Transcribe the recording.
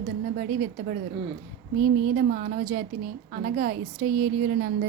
దున్నబడి విత్తబడుదురు. మీ మీద మానవజాతిని, అనగా ఇశ్రాయేలీయులనందరిని.